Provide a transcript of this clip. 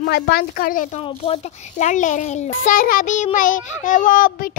मैं बंद कर देता हूँ, बहुत लड़ ले रहे हैं सर। अभी मैं वो।